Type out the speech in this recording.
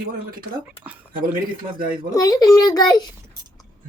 বলো, আমাকে কেকটা দাও। হ্যাঁ, বলো, merry Christmas guys বলো। Merry Christmas guys.